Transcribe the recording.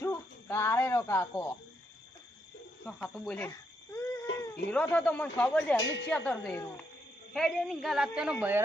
શું કારેરો કાકો શું હાથું બોલે? હીરો થો તો મને ખબર છે, અમિત શાહ તરફ હીરો હેડ એની ગાલ તેનો.